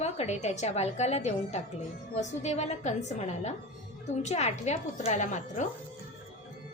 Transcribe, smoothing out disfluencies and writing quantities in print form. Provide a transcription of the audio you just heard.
त्याच्या बालकाला देऊन टाकले. वसुदेवाला कंस म्हणाला, तुमच्या आठव्या पुत्राला मात्र.